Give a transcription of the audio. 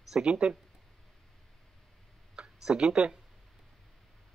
Seguinte. Seguinte.